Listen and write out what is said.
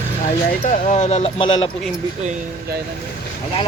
Ay, ita, malala pu ing kaya na niyo. Ala